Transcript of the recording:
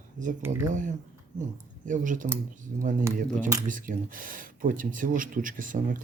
Закладаємо. Ну, я вже там, в мене є, я потім тобі скину. Потім ці штучки саме.